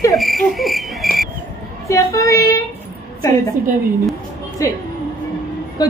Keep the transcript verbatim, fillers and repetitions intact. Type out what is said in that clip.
చెప్పు చెప్పవే. సరే. చెయ్యి.